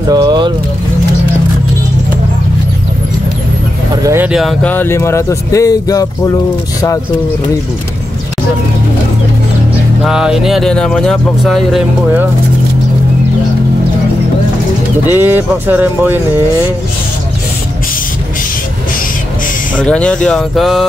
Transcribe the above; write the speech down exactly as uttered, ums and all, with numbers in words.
Dol. Harganya di angka lima ratus tiga puluh satu ribu. Nah, ini ada yang namanya Poksai Rainbow ya. Jadi Poksai Rainbow ini harganya di angka